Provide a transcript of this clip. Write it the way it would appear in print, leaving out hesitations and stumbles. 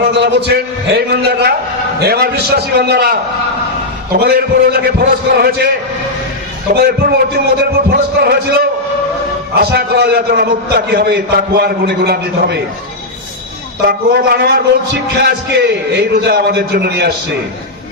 তাআলা বলছেন, হে ইমানদাররা, হে আমার বিশ্বাসী বান্দারা, তোমাদের উপর রোজাকে ফরজ করা হয়েছে, তোমাদের পূর্ববর্তী উম্মতের উপর ফরজ করা হয়েছিল। আশা করা যায় তোমরা মুত্তাকি হবে, তাকওয়ার গুণে গুণান্বিত হবে। তাকওয়া বানানোর মূল শিক্ষা আজকে এই রোজা আমাদের জন্য নিয়ে আসছে।